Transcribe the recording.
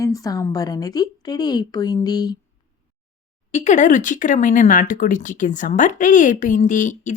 సాంబార్ అనేది రెడీ అయిపోయింది. ఇక్కడ రుచికరమైన నాటుకోడి చికెన్ సాంబార్ రెడీ అయిపోయింది. ఇది.